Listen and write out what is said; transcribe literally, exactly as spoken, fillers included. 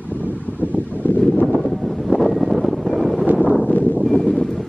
(no speech)